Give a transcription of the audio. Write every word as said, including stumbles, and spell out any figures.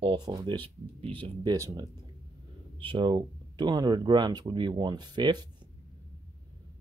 Off of this piece of bismuth. So two hundred grams would be one fifth.